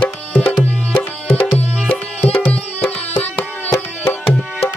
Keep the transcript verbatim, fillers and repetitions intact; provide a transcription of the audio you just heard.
के बीच जैसे नैया डोले।